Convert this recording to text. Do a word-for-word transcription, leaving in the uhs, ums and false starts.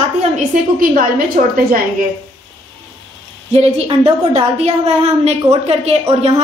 साथ ही हम इसे कुकिंग ऑयल में छोड़ते जाएंगे। ये ले जी, अंडों को डाल दिया हुआ है हमने कोट करके और यहाँ।